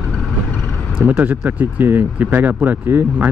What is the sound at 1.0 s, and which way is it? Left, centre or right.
Speech, right.